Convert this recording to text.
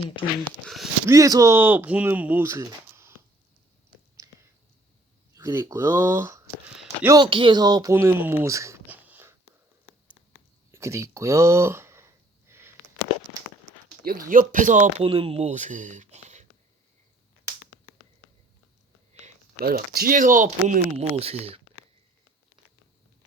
위에서 보는 모습 이렇게 돼 있고요. 여기에서 보는 모습 이렇게 돼 있고요. 여기 옆에서 보는 모습, 마지막 뒤에서 보는 모습.